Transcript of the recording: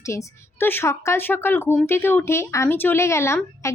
তো সকাল সকাল ঘুম থেকে উঠে আমি চলে গেলাম।